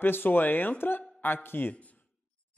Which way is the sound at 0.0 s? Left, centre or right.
Left.